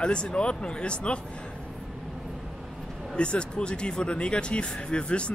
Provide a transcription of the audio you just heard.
Alles in Ordnung ist noch. Ist das positiv oder negativ? Wir wissen